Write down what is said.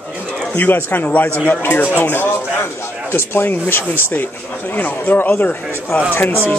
You guys kind of rising up to your opponent. Just playing Michigan State, you know, there are other 10 seeds.